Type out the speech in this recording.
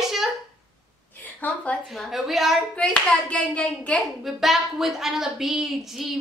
I'm Fatima. And we are Grace Gang Gang Gang. We're back with another BG.